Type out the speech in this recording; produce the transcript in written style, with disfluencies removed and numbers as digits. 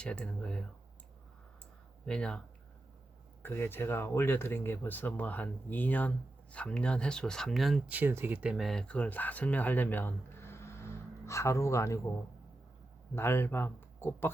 되는 거예요. 왜냐? 그게 제가 올려드린 게 벌써 뭐 한 2년, 3년 횟수 3년치 되기 때문에 그걸 다 설명하려면 하루가 아니고 날밤 꼬박.